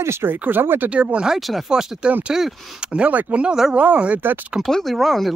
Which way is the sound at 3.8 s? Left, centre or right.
Right.